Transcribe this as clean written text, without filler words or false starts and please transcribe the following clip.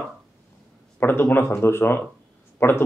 படத்துக்கு போனால் சந்தோஷம், படத்துக்கு.